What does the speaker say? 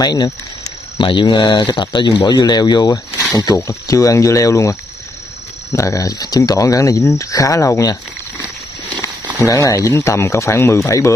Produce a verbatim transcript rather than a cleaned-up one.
Mấy nữa mà Dương cái tập đó Dương bỏ dưa leo vô á, con chuột chưa ăn dưa leo luôn à, là chứng tỏ con rắn này dính khá lâu nha. Con rắn này dính tầm có khoảng mười bảy bữa.